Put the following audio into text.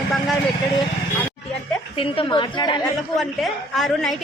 బంగారం పెట్టాడు అంటే దీంతో మాట్లాడాలి. వెళ్ళకు అంటే ఆ రోజు నైట్.